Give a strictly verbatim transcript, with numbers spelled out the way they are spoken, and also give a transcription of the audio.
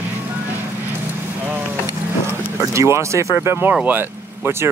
Oh, Or do you want to stay for a bit more or what? What's your